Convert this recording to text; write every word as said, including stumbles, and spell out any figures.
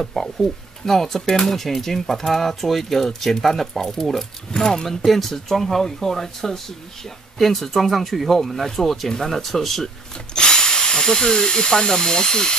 保护。那我这边目前已经把它做一个简单的保护了。那我们电池装好以后来测试一下。电池装上去以后，我们来做简单的测试。啊，这是一般的模式。